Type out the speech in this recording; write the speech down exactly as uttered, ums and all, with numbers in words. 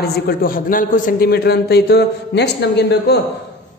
Is equal to ಹದಿನಾಲ್ಕು centimetre ಅಂತ ಇತ್ತು. ನೆಕ್ಸ್ಟ್ ನಮ್ಗೇನು ಬೇಕು?